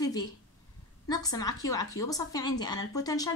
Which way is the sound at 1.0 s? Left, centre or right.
Centre.